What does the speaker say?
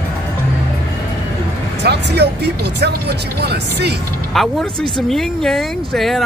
Talk to your people. Tell them what you want to see. I want to see some yin yangs, and